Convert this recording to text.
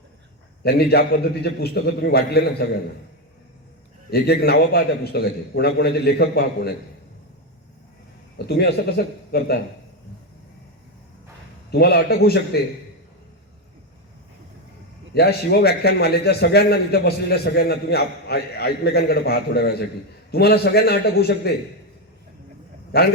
त्यांनी ज्या पद्धतीचे पुस्तकं तुम्ही वाटले ना सगळ्यांना, एक एक नावं पहा त्या पुस्तकाचे, कोणाकोणाचे लेखक पहा कोणाचे. तुम्ही असं कसं करता? तुम्हाला अटक होऊ शकते. या शिवव्याख्यानमालेच्या सगळ्यांना, इथं बसलेल्या सगळ्यांना, तुम्ही एकमेकांकडे पहा थोड्या वेळासाठी, तुम्हाला सगळ्यांना अटक होऊ शकते. कारण.